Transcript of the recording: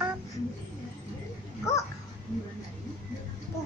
Kok?